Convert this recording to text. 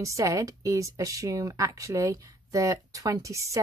Instead is assume actually the 27.